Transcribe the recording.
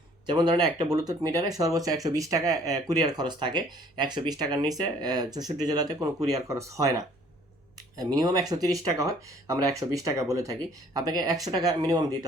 যেমন ধরেন একটা ব্লুটুথ মিটারে সর্বোচ্চ 120 টাকা কুরিয়ার খরচ থাকে। 120 টাকার নিচে 64 জেলাতে কোনো কুরিয়ার খরচ হয় না। মিনিমাম 130 টাকা হয়, আমরা 120 টাকা বলে থাকি। আপনাকে 100 টাকা মিনিমাম দিতে।